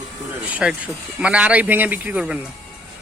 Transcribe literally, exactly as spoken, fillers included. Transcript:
ষাট সত্তর, মানে আড়াই ভেঙে বিক্রি করবেন না।